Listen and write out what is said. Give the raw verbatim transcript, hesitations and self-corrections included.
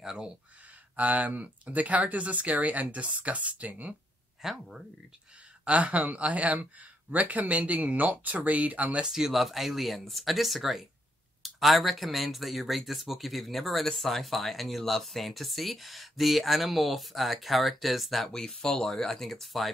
At all. Um, the characters are scary and disgusting. How rude. Um, I am recommending not to read unless you love aliens. I disagree. I recommend that you read this book if you've never read a sci-fi and you love fantasy. The Animorph uh, characters that we follow, I think it's five.